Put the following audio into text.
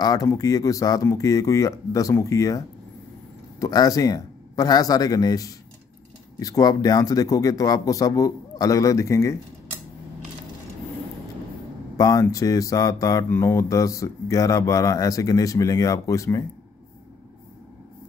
8 मुखी है, कोई 7 मुखी है, कोई 10 मुखी है, तो ऐसे हैं, पर है सारे गणेश। इसको आप ध्यान से देखोगे तो आपको सब अलग अलग दिखेंगे। 5 6 7 8 9 10 11 12 ऐसे गणेश मिलेंगे आपको इसमें।